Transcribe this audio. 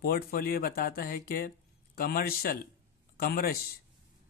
Portfolio बताता है कि कमर्श।